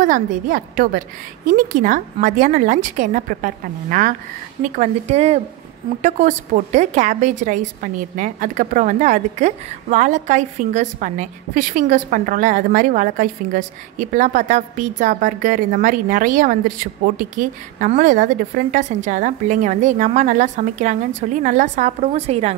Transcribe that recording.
9ஆம் தேதி அக்டோபர். இன்றைக்கி நான் மத்தியானம் லஞ்சுக்கு என்ன ப்ரிப்பேர் பண்ணேன்னா, இன்றைக்கி வந்துட்டு முட்டைக்கோஸ் போட்டு கேபேஜ் ரைஸ் பண்ணியிருந்தேன். அதுக்கப்புறம் வந்து அதுக்கு வாழைக்காய் ஃபிங்கர்ஸ் பண்ணேன். ஃபிஷ் ஃபிங்கர்ஸ் பண்ணுறோம்ல, அது மாதிரி வாழைக்காய் ஃபிங்கர்ஸ். இப்போல்லாம் பார்த்தா பீட்சா, பர்கர் இந்த மாதிரி நிறைய வந்துருச்சு போட்டிக்கு. நம்மளும் ஏதாவது டிஃப்ரெண்ட்டாக செஞ்சால் தான் பிள்ளைங்க வந்து எங்கள் அம்மா நல்லா சமைக்கிறாங்கன்னு சொல்லி நல்லா சாப்பிடவும் செய்கிறாங்க.